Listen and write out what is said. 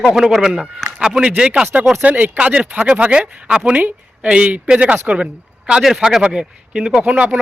কখনো করবেন না। আপনি যেই কাজটা করছেন এই কাজের ফাঁকে ফাঁকে আপনি এই পেজে কাজ করবেন, কাজের ফাঁকে ফাঁকে, কিন্তু কখনো আপনার।